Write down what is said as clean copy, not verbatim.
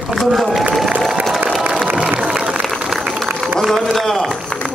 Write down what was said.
감사합니다. 감사합니다.